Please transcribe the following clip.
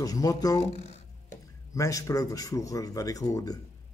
Als motto, mijn spreuk was vroeger wat ik hoorde.